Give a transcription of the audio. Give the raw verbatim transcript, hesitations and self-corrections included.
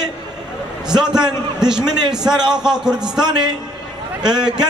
Zaten dijminê ser axa Kurdistanê.